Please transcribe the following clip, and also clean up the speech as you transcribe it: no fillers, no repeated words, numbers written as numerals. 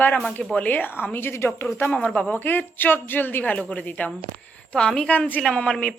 আমাকে বলে, আমি যদি ডক্টর হতাম আমার বাবাকে চট জলদি ভালো করে দিতাম। তো আমি কাঁদছিলাম আমার মেয়ে।